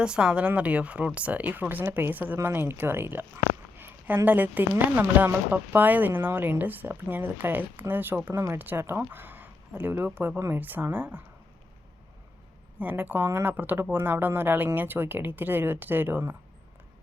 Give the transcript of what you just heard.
സാധനം എന്നറിയോ? ഫ്രൂട്ട്സ്. ഈ ഫ്രൂട്ട്സിന്റെ പേര് സത്യം പറഞ്ഞാൽ എനിക്കും അറിയില്ല. എന്തായാലും ഇത് തിന്നാൻ നമ്മൾ പപ്പായ തിന്നുന്ന പോലെയുണ്ട്. അപ്പം ഞാനിത് കഴിക്കുന്ന ഷോപ്പിൽ നിന്ന് മേടിച്ച കേട്ടോ. ലുലു പോയപ്പോൾ മേടിച്ചതാണ്. എന്റെ കോങ്ങണ്ണ അപ്പുറത്തോട്ട് പോകുന്ന അവിടെ നിന്ന് ഒരാളിങ്ങനെ ചോദിക്കുക, ഇത്തിരി തരുമോ ഇത്തിരി തരുമോ എന്ന്.